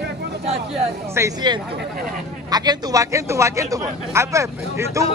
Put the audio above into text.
600. ¿A quién tú vas? ¿A quién tú vas? ¿A quién tú vas? Al Pepe. ¿Y tú?